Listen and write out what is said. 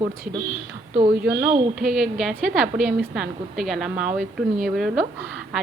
করছিল, তো ওই জন্য উঠে গেছে, তারপরে আমি স্নান করতে গেলাম। মাও একটু নিয়ে বেরোলো। আর।